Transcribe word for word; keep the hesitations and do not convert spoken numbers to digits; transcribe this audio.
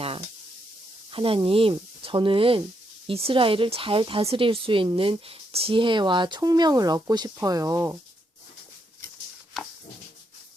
하나님, 저는 이스라엘을 잘 다스릴 수 있는 지혜와 총명을 얻고 싶어요.